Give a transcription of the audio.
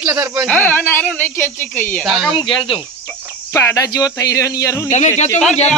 એટલે સરપંચ. હા, અને આરો નહીં ખેંચી કહીએ. કાકા, હું ઘેર જઉં. પાડા જેવો થઈ રહ્યો ને યાર, હું તમે કહેતો હું ઘેર.